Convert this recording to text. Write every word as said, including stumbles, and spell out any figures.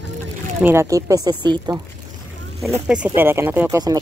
Mira, aquí hay pececitos. Ve los peces, espera, que no creo que se me